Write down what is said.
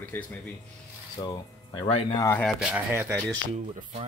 The case may be. So like right now, I had that issue with the front.